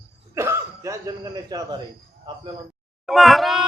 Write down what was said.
त्या जनगणनेच्या आधारे आपल्याला.